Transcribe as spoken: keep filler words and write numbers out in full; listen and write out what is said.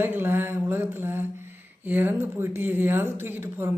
உலகில் உலகத்தில் இறந்து போயிட்டு எதையாவது தூக்கிட்டு போகிற.